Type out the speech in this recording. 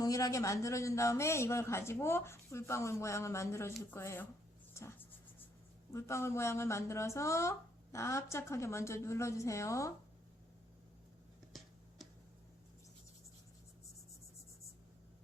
동일하게 만들어준 다음에 이걸 가지고 물방울 모양을 만들어 줄 거예요. 자, 물방울 모양을 만들어서 납작하게 먼저 눌러주세요.